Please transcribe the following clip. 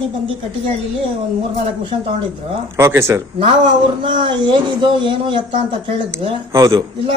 ಬಂದು ಕಟ್ಟಿಗೆಹಳ್ಳಿಲಿ ಒಂದು ಮೂರ್ನಾಲ್ಕು ಮಿಷನ್ ತಗೊಂಡಿದ್ರು. Okay sir. ನಾವು ಅವ್ರನ್ನ ಹೇಗಿದು ಏನು ಎತ್ತ ಅಂತ ಕೇಳಿದ್ವಿ. ಇಲ್ಲ.